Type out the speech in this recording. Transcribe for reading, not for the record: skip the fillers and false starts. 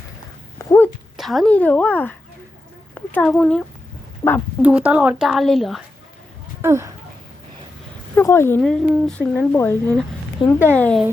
พูดถามนี่เดี๋ยวว่า ผู้ชายพวกนี้ แบบอยู่ตลอดกาลเลยเหรอ เออ ไม่ค่อยเห็นสิ่งนั้นบ่อยเลยนะ เห็นแต่